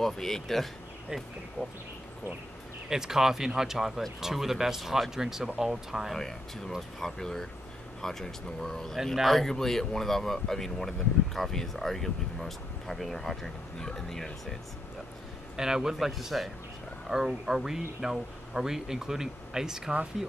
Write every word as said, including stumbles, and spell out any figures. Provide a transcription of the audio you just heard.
Coffee, eh? Hey, cup of coffee. Cool. It's coffee and hot chocolate, two of the best hot drinks of all time. Oh yeah, two of the most popular hot drinks in the world. I mean, And now- arguably one of the mo- I mean, one of them, coffee is arguably the most popular hot drink in the, in the United States. Yep. And I would like to say, So. are are we no? Are we including iced coffee?